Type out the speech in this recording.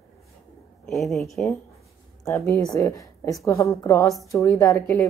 ये देखिए, अभी इसको हम क्रॉस चूड़ीदार के लिए।